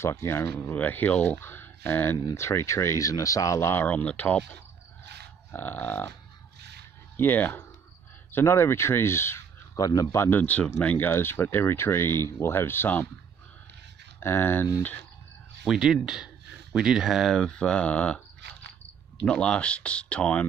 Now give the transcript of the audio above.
Like, you know, a hill and three trees and a salar on the top. Yeah, so not every tree's got an abundance of mangoes, but every tree will have some. And we did have, not last time,